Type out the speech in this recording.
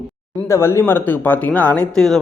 இந்த வள்ளி மரத்துக்கு பார்த்தீங்கன்னா அனைத்து வித.